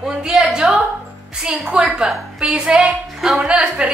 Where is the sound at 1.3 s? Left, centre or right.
Centre.